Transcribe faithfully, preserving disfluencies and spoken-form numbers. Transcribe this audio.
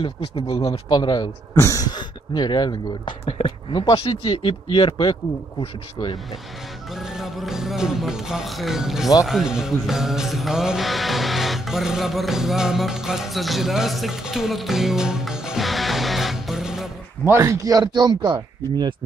Вкусно было, нам аж понравилось. Не, реально говорю. Ну пошлите и, и эр пэ кушать, что ли, блядь. Ну а хули мы кушаем? Маленький Артемка! И меня с ним.